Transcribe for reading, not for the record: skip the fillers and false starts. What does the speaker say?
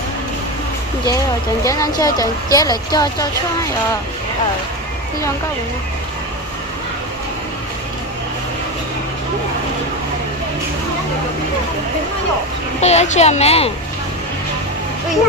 Dễ rồi, chẳng chế ăn chơi chẳng chế lại cho hay rồi. Thế không có gì. Bây giờ chưa mẹ.